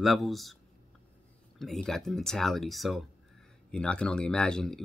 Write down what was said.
Levels. Man, he got the mentality. So, you know, I can only imagine.